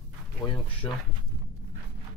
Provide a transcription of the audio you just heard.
Oyun kuşu.